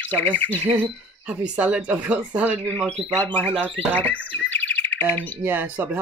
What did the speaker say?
Shabbos. Happy salad. I've got salad with my kebab, my halal kebab. Yeah, so I'll be